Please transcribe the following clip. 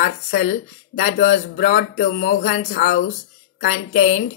Parcel that was brought to Mohan's house contained.